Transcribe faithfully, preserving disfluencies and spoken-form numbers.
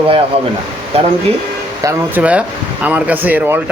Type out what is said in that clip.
ভাইয়া হবে না। কারণ কি? কারণ হচ্ছে ভাইয়া, আমার কাছে এর অল।